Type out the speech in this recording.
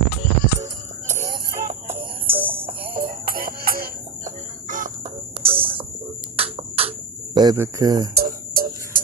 Baby, could.